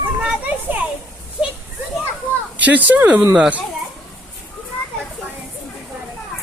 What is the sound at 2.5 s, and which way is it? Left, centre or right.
Speech, right.